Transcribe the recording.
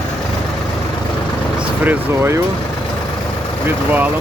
З фрезою, відвалом.